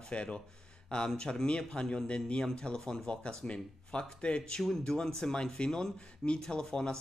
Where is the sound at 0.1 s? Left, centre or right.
Left.